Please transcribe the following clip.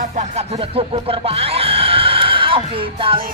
Apakah sudah cukup berbahaya? Kita lihat.